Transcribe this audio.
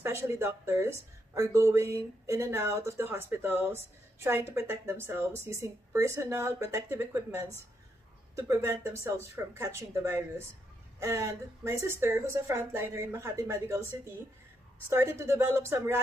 Especially doctors, are going in and out of the hospitals, trying to protect themselves using personal protective equipments to prevent themselves from catching the virus. And my sister, who's a frontliner in Makati Medical City, started to develop some